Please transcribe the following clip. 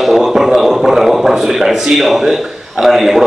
Work பண்ணுறேன், work பண்ணுறேன், work பண்ண சொல்லி கடைசியில் வந்து ஆனால் நீங்கள் கூட.